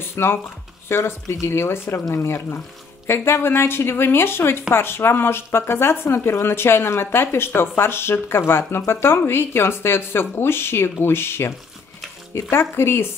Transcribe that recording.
Чеснок. Все распределилось равномерно. Когда вы начали вымешивать фарш, вам может показаться на первоначальном этапе, что фарш жидковат. Но потом, видите, он встает все гуще и гуще. Итак, рис.